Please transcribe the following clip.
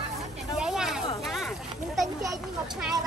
យាយអាខ្ញុំទិញចេកនេះមកផ្លែ។